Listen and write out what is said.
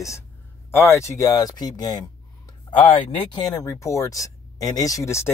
All right, you guys, peep game. All right, Nick Cannon reports and issued a statement.